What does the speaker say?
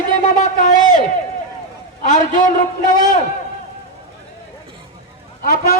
मामा काळे, अर्जुन रुपनवर. आपण.